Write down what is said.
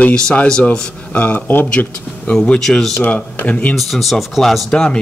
The size of object, which is an instance of class dummy.